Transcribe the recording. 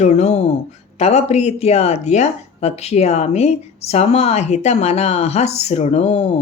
శృణు. తవ ప్రీత్యాద్య వక్ష్యామి సమాహితమనాః శృణు.